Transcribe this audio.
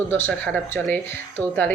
দশা খারাপ চলে, তো তাহলে।